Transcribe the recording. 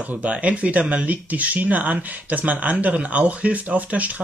Darüber. Entweder man legt die Schiene an, dass man anderen auch hilft auf der Straße.